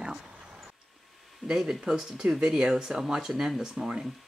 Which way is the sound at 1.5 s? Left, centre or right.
Centre.